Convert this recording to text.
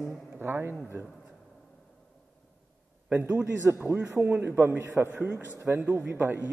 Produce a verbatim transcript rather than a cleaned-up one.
Rein wird. Wenn du diese Prüfungen über mich verfügst, wenn du wie bei